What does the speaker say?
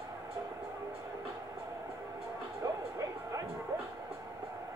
No, wait, nice reversal.